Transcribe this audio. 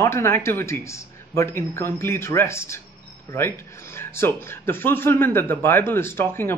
Not in activities, but in complete rest, right? So the fulfillment that the Bible is talking